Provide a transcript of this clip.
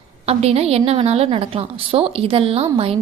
அப்படின்னா என்ன வேணாலும் நடக்கலாம். ஸோ இதெல்லாம் மைண்ட்.